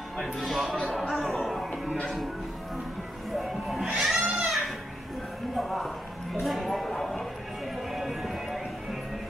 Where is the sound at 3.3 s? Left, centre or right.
Centre.